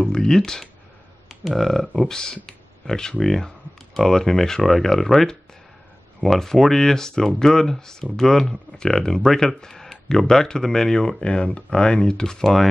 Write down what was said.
Delete. Oops, actually, let me make sure I got it right. 140, still good, still good. Okay, I didn't break it. Go back to the menu, and I need to find